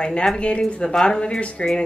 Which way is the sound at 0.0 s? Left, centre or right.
Left.